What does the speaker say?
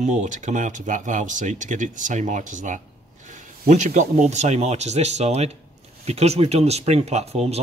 More to come out of that valve seat to get it the same height as that. Once you've got them all the same height as this side, because we've done the spring platforms